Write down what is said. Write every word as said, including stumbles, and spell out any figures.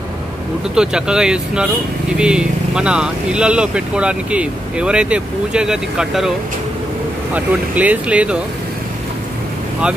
వుడ్తో చక్కగా చేస్తున్నారు. ఇవి మన ఇళ్లల్లో పెట్టుకోవడానికి ఎవరైతే పూజ గది కట్టరో అటువంటి ప్లేస్ లేదో.